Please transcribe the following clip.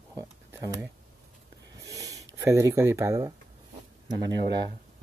Joder, está muy bien. Federico di Padova. Una maniobra.